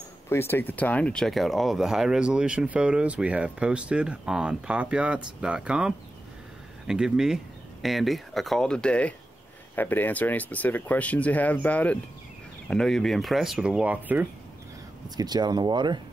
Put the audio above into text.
Please take the time to check out all of the high-resolution photos we have posted on popyachts.com and give me, Andy, a call today. Happy to answer any specific questions you have about it. I know you'll be impressed with a walkthrough. Let's get you out on the water.